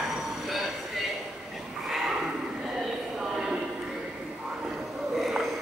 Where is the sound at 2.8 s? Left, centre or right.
Centre.